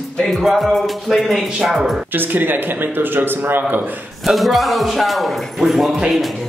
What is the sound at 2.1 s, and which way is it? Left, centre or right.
Speech, right.